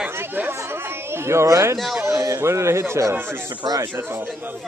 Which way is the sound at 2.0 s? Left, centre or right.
Right.